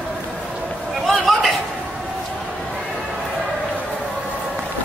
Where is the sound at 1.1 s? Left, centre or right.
Centre.